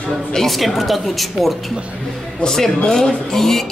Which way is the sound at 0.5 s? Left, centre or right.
Centre.